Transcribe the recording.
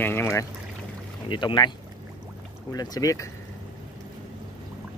Nha mọi người. Đi tung đây. Lên xe biết.